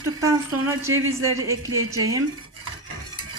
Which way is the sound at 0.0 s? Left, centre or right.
Centre.